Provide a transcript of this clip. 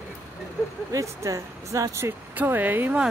Vidite, znači to je Ivan.